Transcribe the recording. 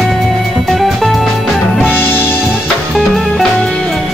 (no speech)